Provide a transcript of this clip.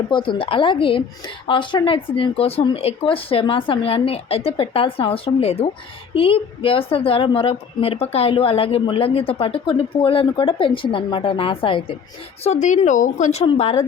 సరిపోతుంది. అలాగే ఆస్ట్రోనట్స్ దీనికోసం ఎక్కువ శ్రమ సమయాన్ని అయితే పెట్టాల్సిన అవసరం లేదు. ఈ వ్యవస్థ ద్వారా మిరపకాయలు అలాగే ముల్లంగితో పాటు కొన్ని పూలను కూడా పెంచిందనమాట నాసా అయితే. సో దీనిలో కొంచెం భారత.